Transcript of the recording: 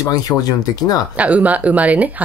番標準的な。あ、生まれね。